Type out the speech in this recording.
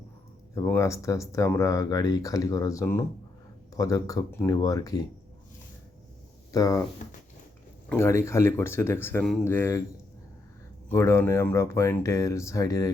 এবং আস্তে আস্তে আমরা গাড়ি খালি করার জন্য পদক্ষেপ নেব আর কি। তা গাড়ি খালি করছে, দেখছেন যে গোডাউনে আমরা পয়েন্টের সাইডে।